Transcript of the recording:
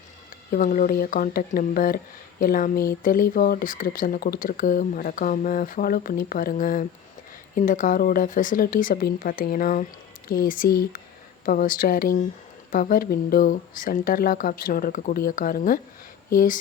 இவங்களுடைய contact number எல்லாமே தெளிவாக டிஸ்கிரிப்ஷனில் கொடுத்துருக்கு. மறக்காமல் ஃபாலோ பண்ணி பாருங்கள். இந்த காரோட ஃபெசிலிட்டிஸ் அப்படின்னு பார்த்தீங்கன்னா AC, power steering, power window, centre lock ஆப்ஷனோட இருக்கக்கூடிய காருங்க. ஏசி.